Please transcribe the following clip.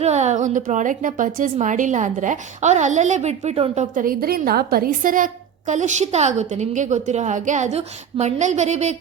ಒಂದು ಪ್ರಾಡಕ್ಟ್ನ ಪರ್ಚೇಸ್ ಮಾಡಿಲ್ಲ ಅಂದರೆ ಅವ್ರು ಅಲ್ಲಲ್ಲೇ ಬಿಟ್ಬಿಟ್ಟು ಹೊಂಟೋಗ್ತಾರೆ. ಇದರಿಂದ ಪರಿಸರ ಕಲುಷಿತ ಆಗುತ್ತೆ. ನಿಮಗೆ ಗೊತ್ತಿರೋ ಹಾಗೆ ಅದು ಮಣ್ಣಲ್ಲಿ ಬೆರಿಬೇಕು.